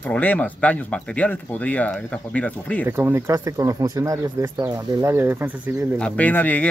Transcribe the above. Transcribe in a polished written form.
Problemas, daños materiales que podría esta familia sufrir. ¿Te comunicaste con los funcionarios del área de defensa civil? Apenas llegué.